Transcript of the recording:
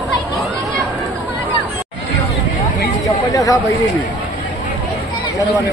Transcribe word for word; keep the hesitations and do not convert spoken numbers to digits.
चप्पल।